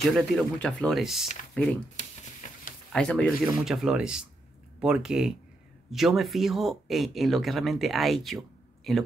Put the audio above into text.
Yo le tiro muchas flores. Miren, a ese hombre yo le tiro muchas flores. Porque yo me fijo en lo que realmente ha hecho, en lo